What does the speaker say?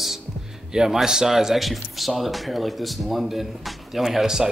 Yeah, my size. I actually saw that pair like this in London. They only had a size